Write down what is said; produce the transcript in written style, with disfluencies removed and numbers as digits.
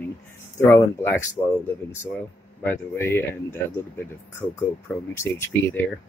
They're all in Black Swallow Living Soil, by the way, and a little bit of Coco Promix HP there.